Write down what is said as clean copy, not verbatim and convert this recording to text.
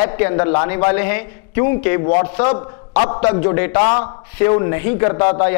App के अंदर लाने वाले हैं, क्योंकि व्हाट्सएप अब तक जो डेटा सेव नहीं करता था।